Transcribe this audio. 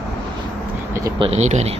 เดี๋ยวจะเปิดอันนี้ด้วยเนี่ย